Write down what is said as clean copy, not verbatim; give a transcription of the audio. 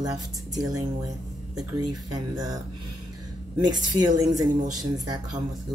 Left dealing with the grief and the mixed feelings and emotions that come with